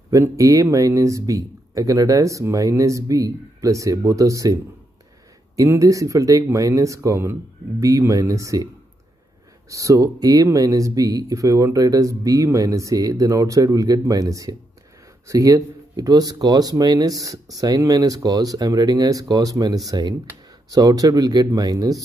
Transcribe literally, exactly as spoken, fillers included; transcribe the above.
When a minus b, I can write as minus b plus a, both are same. In this, if I take minus common, b minus a. So a minus b, if I want to write as b minus a, then outside we'll get minus a. So here it was cos minus sin minus cos, I am writing as cos minus sin. So outside we'll get minus.